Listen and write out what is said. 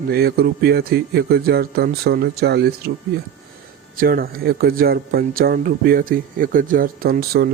રૂપિયાથી 1340 રૂપિયા. ચણા 1055 રૂપિયાથી 1300.